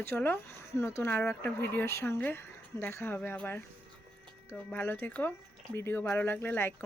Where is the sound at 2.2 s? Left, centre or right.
Left.